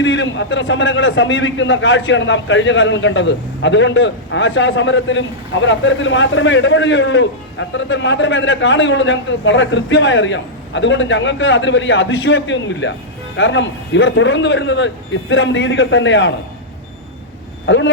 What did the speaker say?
രീതിയിലും അത്തരം സമരങ്ങളെ സമീപിക്കുന്ന കാഴ്ചയാണ് നാം കഴിഞ്ഞ കാലങ്ങളിൽ കണ്ടത്. അതുകൊണ്ട് ആശാ സമരത്തിലും അവർ അത്തരത്തിൽ മാത്രമേ ഇടപെടുകയുള്ളൂ, അത്തരത്തിൽ മാത്രമേ അതിനെ കാണുകയുള്ളൂ. ഞങ്ങൾക്ക് വളരെ കൃത്യമായി അറിയാം. അതുകൊണ്ട് ഞങ്ങൾക്ക് അതിന് വലിയ അതിശയോക്തിയൊന്നുമില്ല. കാരണം ഇവർ തുടർന്ന് വരുന്നത് ഇത്തരം രീതികൾ തന്നെയാണ്. അതുകൊണ്ട്.